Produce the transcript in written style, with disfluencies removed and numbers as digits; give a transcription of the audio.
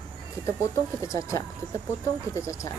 Kita potong, kita cacak. Kita potong, kita cacak.